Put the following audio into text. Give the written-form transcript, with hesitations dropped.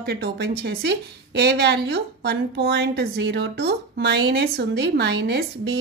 Open చేసి ఏ value 1.02 minus ఉంది, minus B.